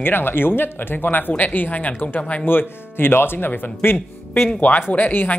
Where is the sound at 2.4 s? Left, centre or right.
Left.